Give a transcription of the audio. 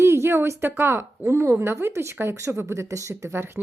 І є ось така умовна виточка, якщо ви будете шити верхній.